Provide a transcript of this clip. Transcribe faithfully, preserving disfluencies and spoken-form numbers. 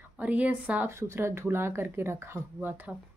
और यह साफ सुथरा धुला करके रखा हुआ था।